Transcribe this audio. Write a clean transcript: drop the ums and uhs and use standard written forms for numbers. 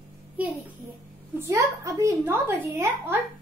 ये देखिए, जब अभी 9 बजे है और।